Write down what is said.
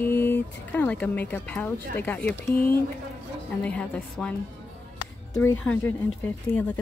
Kind of like a makeup pouch. They got your pink, and they have this one, 350. And look at